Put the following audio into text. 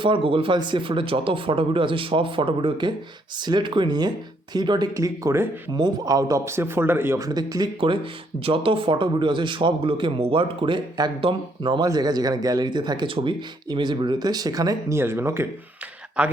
For Google file save folder যত photo video আছে সব ফটো ভিডিওকে সিলেক্ট করে নিয়ে থ্রি ডটে ক্লিক করে move out of save folder এই অপশনটিতে ক্লিক করে যত ফটো ভিডিও আছে সবগুলোকে মুভ আউট করে একদম নর্মাল জায়গায় যেখানে গ্যালারিতে থাকে ছবি ইমেজে ভিডিওতে সেখানে নিয়ে আসবেন। ওকে, আগে।